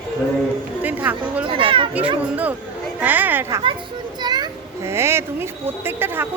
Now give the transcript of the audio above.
তুমি ঠাকুরগুলোকে দেখো কি সুন্দর। হ্যাঁ ঠাকুর, হ্যাঁ তুমি প্রত্যেকটা ঠাকুর।